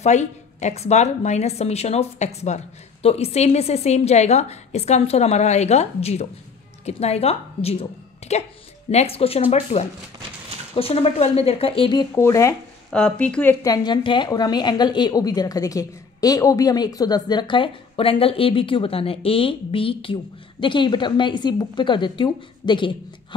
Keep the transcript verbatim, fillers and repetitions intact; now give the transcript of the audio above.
I X bar minus summation of X bar. तो इस same में से सेम जाएगा, इसका आंसर हमारा आएगा जीरो। कितना आएगा? जीरो। ठीक है, next question number twelve. Question number twelve में दे रखा है ए बी एक कोड है, पी क्यू एक टेंजेंट है और हमें angle A O B दे रखा है। देखिए ए ओ बी हमें एक सौ दस दे रखा है और angle A B Q बताना है, A B Q. देखिए ये बेटा मैं इसी बुक पे कर देती हूँ। देखिए।